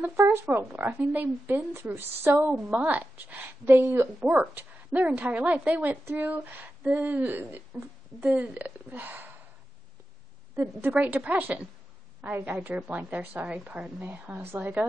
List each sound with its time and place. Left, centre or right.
0.0 s a woman's voice: right
1.1 s a woman's voice: right
3.6 s a woman's voice: right
4.3 s speech: right
10.5 s a woman's voice: right
10.9 s speech: right
14.3 s a woman's voice: right